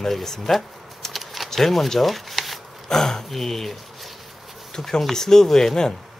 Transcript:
드리겠습니다. 제일 먼저 이 투표용지 슬리브에는